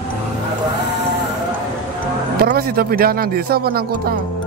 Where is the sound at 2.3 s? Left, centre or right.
Right.